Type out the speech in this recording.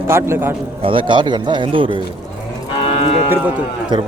காட்டில். அதான் காட்டு கன்று தான். எந்த ஊர்? இங்கே திருப்பத்தூர்.